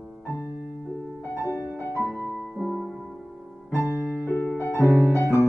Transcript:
(no speech)